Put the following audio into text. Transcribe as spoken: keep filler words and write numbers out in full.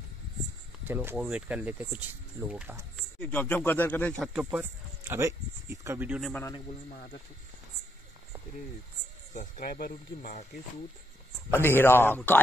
चलो और वेट कर लेते कुछ लोगों का। जब जब गदर करे छत के ऊपर। अबे इसका वीडियो नहीं बनाने को बोला मैं आदर से। तेरे सब्सक्राइबर उनकी माँ के सूट। अंधेरा।